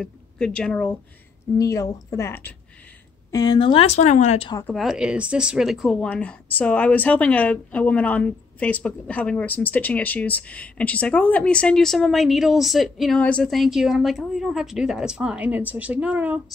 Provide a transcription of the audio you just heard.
Good general needle for that. And the last one I want to talk about is this really cool one. So I was helping a woman on Facebook, helping her with some stitching issues, and she's like, oh, let me send you some of my needles that, you know, as a thank you. And I'm like, oh, you don't have to do that, it's fine. And so she's like, no, no, no.